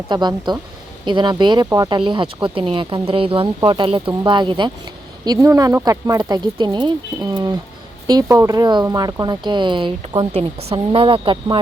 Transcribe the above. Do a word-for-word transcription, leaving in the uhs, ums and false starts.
ಬಂತು. ಇದನ್ನು ಬೇರೆ ಪಾಟಲ್ಲಿ ಹಚ್ಕೋತೀನಿ, ಯಾಕಂದರೆ ಇದು ಒಂದು ಪಾಟಲ್ಲೇ ತುಂಬ ಆಗಿದೆ. ಇದನ್ನು ನಾನು ಕಟ್ ಮಾಡಿ ತೆಗಿತೀನಿ. ಟೀ ಪೌಡ್ರ್ ಮಾಡ್ಕೊಳಕ್ಕೆ ಇಟ್ಕೊತೀನಿ. ಸಣ್ಣದಾಗಿ ಕಟ್ ಮಾಡಿ.